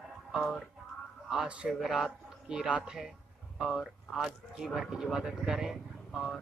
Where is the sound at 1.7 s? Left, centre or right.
Centre.